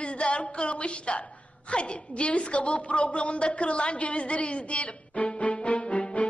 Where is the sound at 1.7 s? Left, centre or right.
Left.